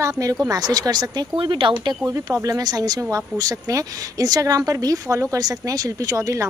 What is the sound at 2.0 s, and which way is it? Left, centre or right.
Speech, right.